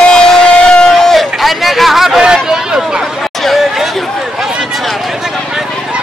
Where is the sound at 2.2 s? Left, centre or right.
Centre.